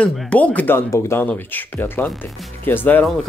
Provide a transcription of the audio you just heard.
Bogdan Bogdanović pri Atlanti, ki je zdaj ravnokar.